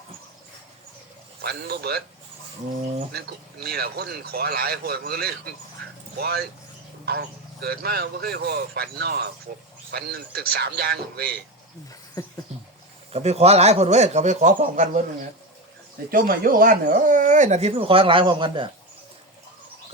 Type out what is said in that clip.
ฝันบ่เบิด อืม นั่นกูนี่แหละคนขอหลายคนมันก็เลย ขอเอาเกิดมาบ่เคยพอฝันเนาะฝันตึกสามอย่างเว้ย ก็ไปขอหลายคนเว้ยก็ไปขอพร้อมกันเว้ยไงไอ้จมมาอยู่ว่านเนี่ยเอ้ยนาทีไปขอหลายพร้อมกันเด้อ